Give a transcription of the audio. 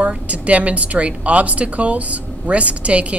To demonstrate obstacles, risk-taking,